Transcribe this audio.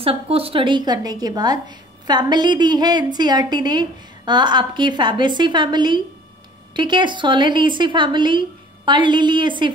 सबको स्टडी करने के बाद फैमिली दी है एनसीईआरटी ने आपकी फैबेसी फैमिली, ठीक है, सोलेनेसी फैमिली और लिलिएसी।